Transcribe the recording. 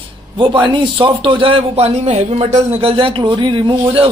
वो पानी सॉफ्ट हो जाए, वो पानी में हैवी मेटल्स निकल जाए, क्लोरीन रिमूव हो जाए।